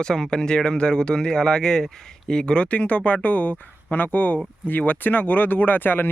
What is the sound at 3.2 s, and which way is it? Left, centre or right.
Speech, left.